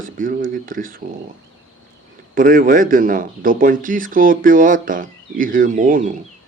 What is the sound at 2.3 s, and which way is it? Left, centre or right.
Speech, right.